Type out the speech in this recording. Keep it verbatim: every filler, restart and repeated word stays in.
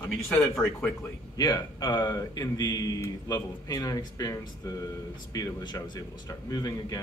I mean, you said that very quickly. Yeah, uh, in the level of pain I experienced, the speed at which I was able to start moving again.